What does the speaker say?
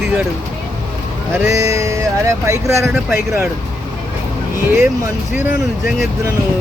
దిగాడు. అరే అరే పైకి రారంటే పైకి రాడు. ఏం మనిషి రాను నిజంగా చెప్తున్నాను.